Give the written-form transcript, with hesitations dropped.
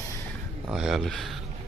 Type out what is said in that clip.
Ayarlı.